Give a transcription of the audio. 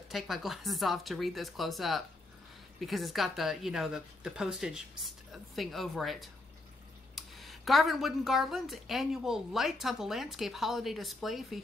Take my glasses off to read this close up because it's got the, you know, the postage thing over it. Garvin Wooden Garland's annual Lights on the Landscape holiday display.